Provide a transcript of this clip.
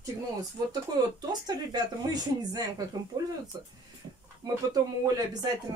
Тянулась. Вот такой вот тостер, ребята. Мы еще не знаем, как им пользоваться. Мы потом у Оли обязательно.